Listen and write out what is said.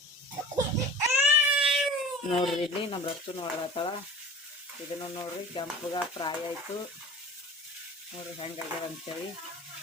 ನೋಡ್ರಿ, ಇಲ್ಲಿ ನಮ್ಮ ರಚ್ಚುನು ಆಡತ್ತಾಳ. ಇದನ್ನು ನೋಡ್ರಿ, ಕೆಂಪಗ ಫ್ರೈ ಆಯಿತು. ನೋಡ್ರಿ ಹೆಂಗಾಗ್ಯದ ಅಂತೇಳಿ.